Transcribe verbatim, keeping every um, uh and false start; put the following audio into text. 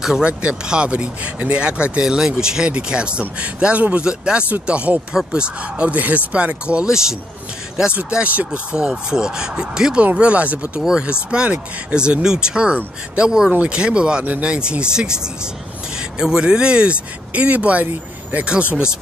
Correct their poverty, and they act like their language handicaps them. That's what was the, that's what the whole purpose of the Hispanic Coalition. That's what that shit was formed for. People don't realize it, but the word Hispanic is a new term. That word only came about in the nineteen sixties. And what it is, anybody that comes from a